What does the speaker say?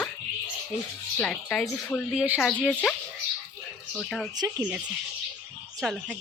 এই ফ্ল্যাটটায় যে ফুল দিয়ে সাজিয়েছে ওটা হচ্ছে কিনেছে। চলো।